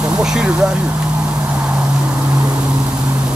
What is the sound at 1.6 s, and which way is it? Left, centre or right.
Vehicle, centre.